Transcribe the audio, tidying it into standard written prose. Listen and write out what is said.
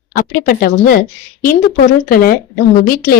அப்படிப்பட்டவங்க இந்த பொருட்களை உங்க வீட்டுல.